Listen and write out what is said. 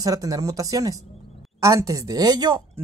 A tener mutaciones. Antes de ello,